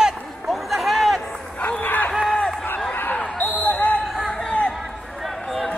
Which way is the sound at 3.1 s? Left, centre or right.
Left.